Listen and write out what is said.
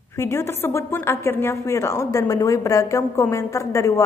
Video tersebut pun akhirnya viral dan menuai beragam komentar dari